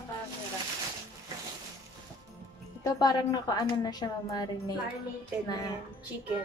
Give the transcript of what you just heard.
Camera. Ito parang nakaano na siya, mamarinate. Marinated na yan. Chicken.